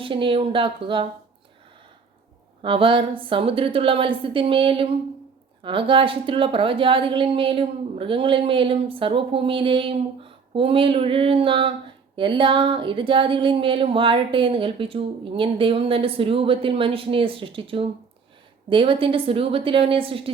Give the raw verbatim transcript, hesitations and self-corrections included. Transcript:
മനുഷ്യനെ ഉണ്ടാക്കുക. അവർ സമുദ്രത്തിലുള്ള മത്സ്യത്തിന്മേലും ആകാശത്തിലുള്ള പറവജാതികളിന്മേലും മൃഗങ്ങളിന്മേലും സർവ്വഭൂമിയിലെയും ഭൂമിയിൽ ഉഴലുന്ന എല്ലാ ഇഴജാതികളിന്മേലും വാഴട്ടെ എന്ന് കൽപ്പിച്ചു. ഇങ്ങനെ ദൈവം തന്റെ സ്വരൂപത്തിൽ മനുഷ്യനെ സൃഷ്ടിച്ചു. ദൈവത്തിന്റെ സ്വരൂപത്തിൽ അവനെ സൃഷ്ടിച്ചു.